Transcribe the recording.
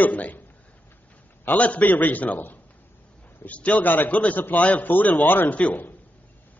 Mutiny. Now, let's be reasonable. We've still got a goodly supply of food and water and fuel.